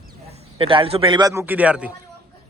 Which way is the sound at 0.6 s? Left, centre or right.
Centre.